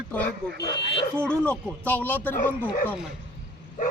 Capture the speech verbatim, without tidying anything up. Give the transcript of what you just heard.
Try बघूया. सोडू नको, चावला तरी पण धोका नाही.